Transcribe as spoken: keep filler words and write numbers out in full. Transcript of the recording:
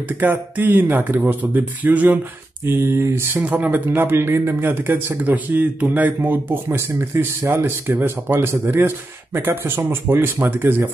Τι είναι ακριβώς το Deep Fusion? Η, σύμφωνα με την Apple, είναι μια δικιά της εκδοχή του Night Mode που έχουμε συνηθίσει σε άλλες συσκευές από άλλες εταιρείες, με κάποιες όμως πολύ σημαντικές διαφορές.